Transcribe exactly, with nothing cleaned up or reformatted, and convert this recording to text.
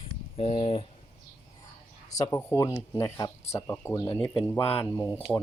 เออ สรรพคุณนะครับสรรพคุณอันนี้เป็นว่านมงคล